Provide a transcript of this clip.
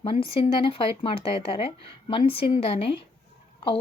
ಮನಸ್ಸಿಂದನೇ fight ಮಾಡ್ತಾ ಇದ್ದಾರೆ, ಮನಸ್ಸಿಂದನೇ.